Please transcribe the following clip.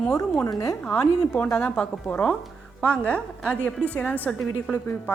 மொறு மொறுன்னு ஆனியன் போண்டா தான் பார்க்க போகிறோம். வாங்க அது எப்படி செய்யலாம்னு சொல்லிட்டு வீடியோக்குள்ளே போய்.